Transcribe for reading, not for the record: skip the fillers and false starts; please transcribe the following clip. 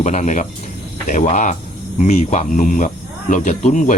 ปนั้นนะครับ แต่ว่ามีความนุ่มครับ เราจะตุ๋นไว้